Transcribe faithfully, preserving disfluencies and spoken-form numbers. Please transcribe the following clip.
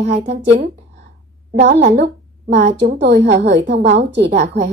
hai tháng chín. Đó là lúc mà chúng tôi hờ hững thông báo chị đã khỏe.